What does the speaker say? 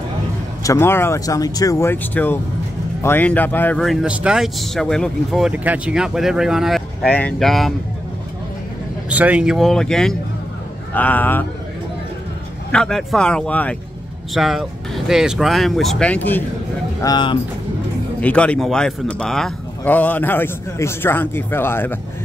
Tomorrow it's only 2 weeks till I end up over in the States, so we're looking forward to catching up with everyone and seeing you all again. Not that far away. So there's Graham with Spanky. He got him away from the bar. Oh no, he's drunk, he fell over.